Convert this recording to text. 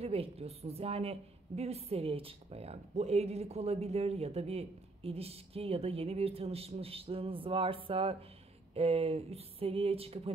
Bekliyorsunuz. Yani bir üst seviyeye çıkmaya. Bu evlilik olabilir ya da bir ilişki ya da yeni bir tanışmışlığınız varsa üst seviyeye çıkıp.